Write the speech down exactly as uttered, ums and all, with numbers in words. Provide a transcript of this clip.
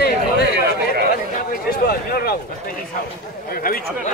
Esto, mira el rabo.